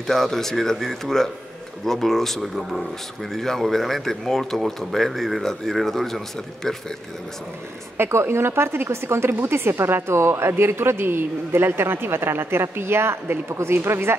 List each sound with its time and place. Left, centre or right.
0.0 s speech: centre
8.0 s a man's voice: right